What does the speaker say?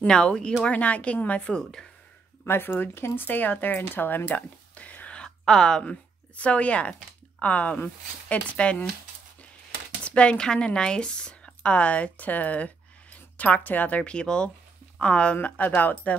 No, you are not getting my food. My food can stay out there until I'm done. So yeah, it's been kind of nice to talk to other people about the